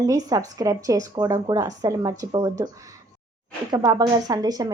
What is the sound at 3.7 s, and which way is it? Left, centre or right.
Speech, centre.